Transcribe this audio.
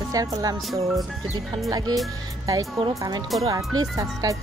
Share করলাম। So যদি ভালো লাগে লাইক করো, কমেন্ট করো, আর প্লিজ সাবস্ক্রাইব।